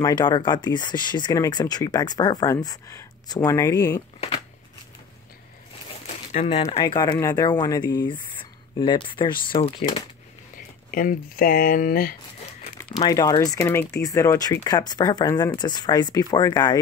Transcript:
My daughter got these, so she's going to make some treat bags for her friends. It's $1.98. And then I got another one of these lips. They're so cute. And then my daughter's going to make these little treat cups for her friends, and it says fries before a guy.